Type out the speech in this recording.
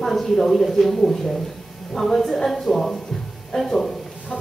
放弃柔伊的监护权，反而是恩佐。